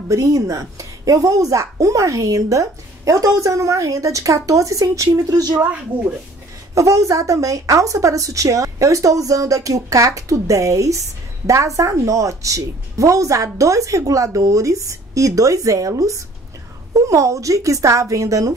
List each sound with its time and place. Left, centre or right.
0.1 s a woman's voice: right
6.7 s a woman's voice: right